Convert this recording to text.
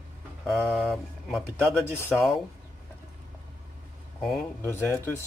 Uma pitada de sal com 200